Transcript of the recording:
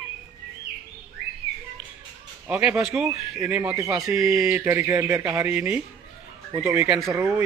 Oke bosku, ini motivasi dari Grand BRK hari ini untuk weekend seru.